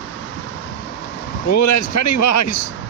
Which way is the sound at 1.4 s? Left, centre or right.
Left.